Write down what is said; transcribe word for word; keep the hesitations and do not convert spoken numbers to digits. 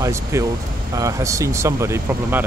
Eyes peeled, uh, has seen somebody problematic.